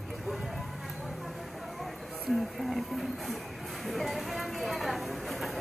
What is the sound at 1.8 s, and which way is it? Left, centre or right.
Speech, centre.